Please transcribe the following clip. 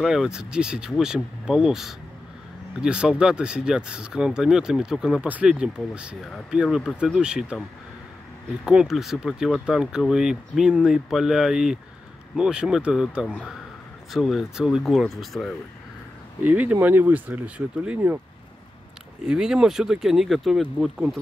Выстраивается 10-8 полос, где солдаты сидят с гранатометами только на последнем полосе, а первые предыдущие там и комплексы противотанковые, и минные поля, и, ну, в общем, это там целый город выстраивают. И, видимо, они выстроили всю эту линию. И, видимо, все-таки они готовят будут.